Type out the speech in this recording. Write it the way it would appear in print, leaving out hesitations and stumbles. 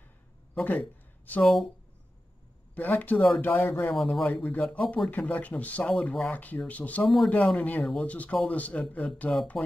Okay, so back to our diagram on the right, we've got upward convection of solid rock here. So somewhere down in here, we'll just call this at point